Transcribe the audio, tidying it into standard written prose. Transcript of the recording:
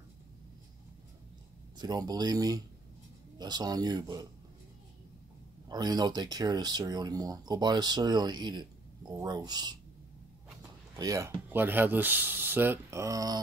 If you don't believe me, that's on you, but I don't even know if they carry this cereal anymore. Go buy this cereal and eat it. Gross. But yeah, glad to have this set.